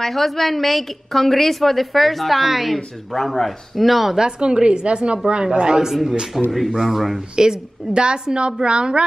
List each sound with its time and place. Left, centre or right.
0.0 s a woman's voice: centre
4.2 s a woman's voice: right; by 7.2 s centre
7.3 s a woman's voice: centre